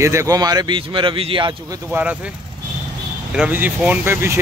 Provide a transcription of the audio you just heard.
ये देखो हमारे बीच में रवि जी आ चुके दोबारा से। रवि जी फोन पे भी।